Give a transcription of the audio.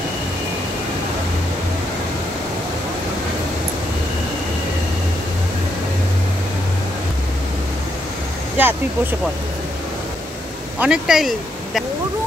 যা তুই বসে পড়। অনেকটাই।